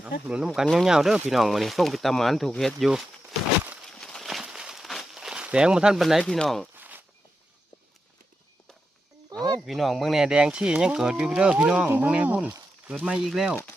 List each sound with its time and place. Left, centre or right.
0.0 s speech: centre
3.8 s a sound: centre
5.1 s speech: centre
6.7 s walk: right
9.6 s speech: centre